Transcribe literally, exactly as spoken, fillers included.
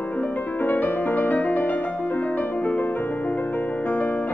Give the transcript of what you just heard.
(no speech)